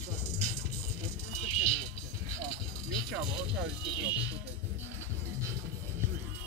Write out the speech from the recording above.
I ciało jest do grobu tutaj.